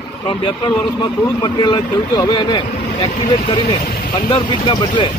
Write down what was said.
2-3 વર્ષમાં થોડુંક મટીરિયલાઇઝ થયું છે. હવે એને એક્ટિવેટ કરીને અંડરબ્રિજના બદલે.